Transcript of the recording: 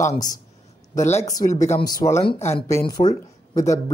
Lungs. The legs will become swollen and painful with a